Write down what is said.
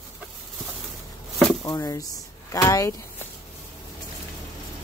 Owner's guide.